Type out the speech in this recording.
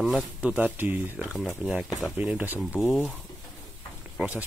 Karena itu tadi terkena penyakit, tapi ini udah sembuh. Proses.